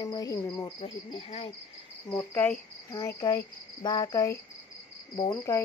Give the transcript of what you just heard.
20, hình 11 và hình 12. 1 cây, 2 cây, 3 cây, 4 cây.